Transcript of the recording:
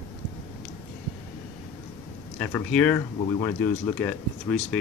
And from here, what we want to do is look at three